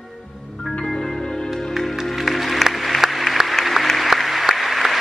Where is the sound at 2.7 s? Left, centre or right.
Centre.